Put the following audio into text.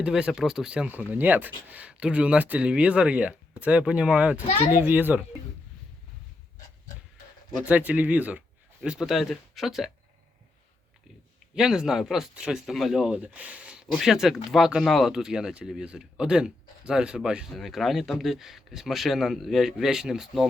Дивися просто в стінку, ну нет. Тут же у нас телевізор є. Це я розумію, це телевізор. Оце телевізор. Ви спитаєте, що це? Я не знаю, просто щось намальоване. Взагалі це два канали тут є на телевізорі. Один, зараз ви бачите на екрані, там, де якась машина вічним сном.